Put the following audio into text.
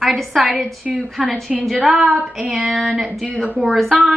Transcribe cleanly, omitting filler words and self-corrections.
I decided to kind of change it up and do the horizontal.